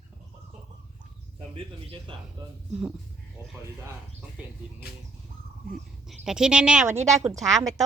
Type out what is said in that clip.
ตำดิสมันมีแค่สามต้น โอ้ฟลอริดาต้องเปลี่ยนดินนี่ แต่ที่แน่ ๆ วันนี้ได้ขุนช้างไปต้น